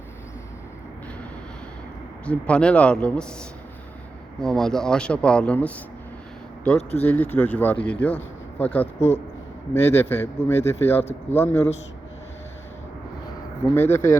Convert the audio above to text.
Bizim panel ağırlığımız, normalde ahşap ağırlığımız 450 kilo civarı geliyor. Fakat bu MDF'yi artık kullanmıyoruz. Bu MDF.